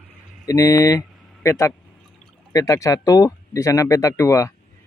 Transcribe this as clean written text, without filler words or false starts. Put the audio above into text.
Ini petak 1, di sana petak 2.